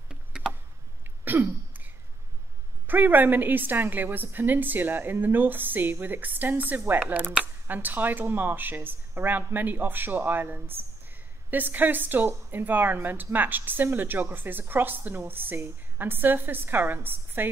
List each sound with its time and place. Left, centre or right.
0.1 s tick: centre
1.2 s throat clearing: right
2.9 s speech: right